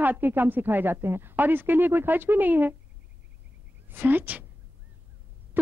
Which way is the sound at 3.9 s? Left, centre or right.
Right.